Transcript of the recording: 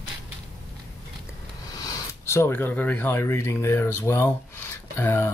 So we've got a very high reading there as well.